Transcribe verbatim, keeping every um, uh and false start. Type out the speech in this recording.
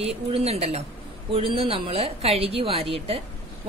ഈ ഉഴുന്നുണ്ടല്ലോ, ഉഴുന്ന് നമ്മൾ കഴുകി വാരിയിട്ട്.